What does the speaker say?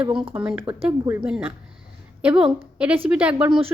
এবং কমেন্ট করতে ভুলবেন না। এবং এই রেসিপিটা একবার।